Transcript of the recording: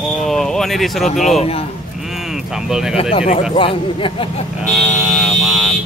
Oh, ini diserut dulu. Sambalnya kata ciri khasnya. Ah, mantap.